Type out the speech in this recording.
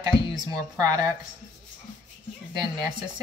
I use more product than necessary.